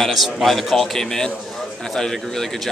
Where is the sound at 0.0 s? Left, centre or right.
Centre.